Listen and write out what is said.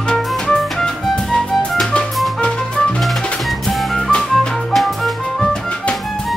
(no speech)